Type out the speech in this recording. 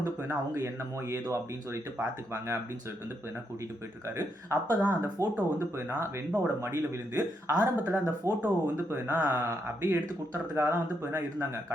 வந்து பார்த்தீங்கன்னா அவங்க என்னமோ ஏதோ அப்படின்னு சொல்லிட்டு பார்த்துக்குவாங்க அப்படின்னு சொல்லிட்டு வந்து பார்த்தீங்கன்னா கூட்டிட்டு போயிட்டு இருக்காரு. அப்பதான் அந்த ஃபோட்டோ வந்து பார்த்தீங்கன்னா வெண்பாவோட மடியில விழுந்து, ஆரம்பத்தில் அந்த ஃபோட்டோ வந்து பார்த்தீங்கன்னா அப்படியே எடுத்து கொடுத்துறதுக்காக தான் வந்து பார்த்தீங்கன்னா இருந்தாங்க.